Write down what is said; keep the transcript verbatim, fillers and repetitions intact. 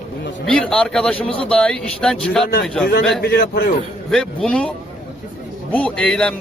Bir arkadaşımızı dahi işten çıkartmayacağız. Ve, Cüzdanda bir lira para yok. Ve bunu bu eylem.